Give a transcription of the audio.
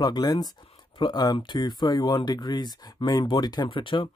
Plug lens to 31 degrees main body temperature.